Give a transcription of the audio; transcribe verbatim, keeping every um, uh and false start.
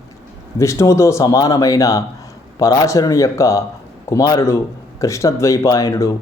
విష్ణువుతో సమానమైన పరాశరుని యొక్క కుమారుడు కృష్ణద్వైపాయనుడు.